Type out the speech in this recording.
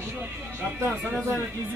Kaptan sana zahmet.